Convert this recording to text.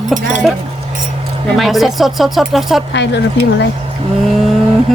หน่อไม้ สดสดสดสดสด ไทยเรือเพียงอะไร